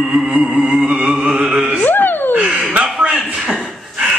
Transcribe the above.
Woo! Now, friends,